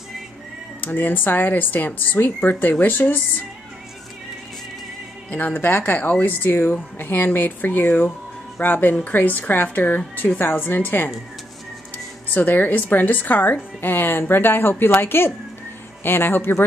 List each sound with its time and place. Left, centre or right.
0.7 s a woman's voice: left
5.3 s speech: left
12.4 s a woman's voice: left